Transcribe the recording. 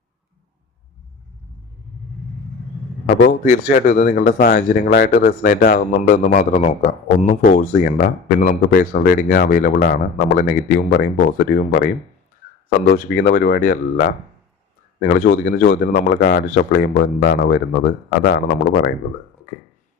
അപ്പോൾ തീർച്ചയായിട്ടും ഇത് നിങ്ങളുടെ സാഹചര്യങ്ങളായിട്ട് റെസനേറ്റ് ആകുന്നുണ്ട് എന്ന് മാത്രം നോക്കാം. ഒന്നും ഫോഴ്സ് ചെയ്യണ്ട. പിന്നെ നമുക്ക് personal reading available ആണ്. നമ്മൾ നെഗറ്റീവും പറയും, പോസിറ്റീവും പറയും. സന്തോഷിപ്പിക്കുന്ന പരിപാടിയല്ല. നിങ്ങൾ ചോദിക്കുന്ന ചോദ്യത്തിന് നമ്മൾ കാർഡ് ഷഫിൾ ചെയ്യുമ്പോൾ എന്താണ് വരുന്നത്, അതാണ് നമ്മൾ പറയുന്നത്. ഓക്കെ.